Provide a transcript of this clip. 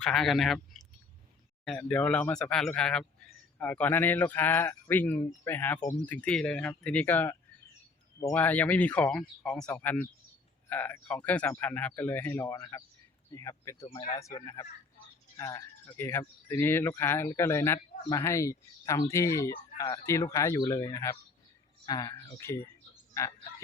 ค้ากันนะครับ เดี๋ยวเรามาสัมภาษณ์ลูกค้าครับ ก่อนหน้านี้ลูกค้าวิ่งไปหาผมถึงที่เลยนะครับ ทีนี้ก็ บอกว่ายังไม่มีของ2,000ของเครื่อง3,000นะครับ ก็เลยให้รอนะครับ นี่ครับเป็นตัวใหม่ล่าสุดนะครับ โอเคครับ ทีนี้ลูกค้าก็เลยนัดมาให้ทำที่ลูกค้าอยู่เลยนะครับ โอเค